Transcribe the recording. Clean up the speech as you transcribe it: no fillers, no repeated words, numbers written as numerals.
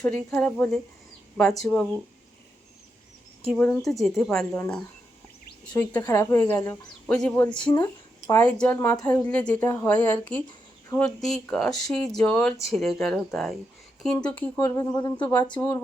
শরীর খারাপ বলে বাচ্চুবাবু কী বলুন তো যেতে পারলো না, শরীরটা খারাপ হয়ে গেল। ওই যে বলছি না, পায়ের জল মাথায় উঠলে যেটা হয় আর কি, সর্দি কাশি জ্বর, ছেলেটারও তাই। কিন্তু কী করবেন বলুন তো, বাচ্চুবাবুর।